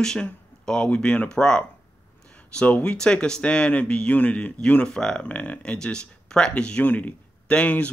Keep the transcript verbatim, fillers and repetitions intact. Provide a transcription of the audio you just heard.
Or are we being a problem? So if we take a stand and be unity, unified, man, and just practice unity, things